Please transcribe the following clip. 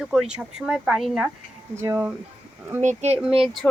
করি, সবসময় পারি না। যে মেয়ে।